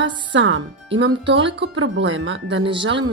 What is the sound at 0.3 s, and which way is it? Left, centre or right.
Speech, right.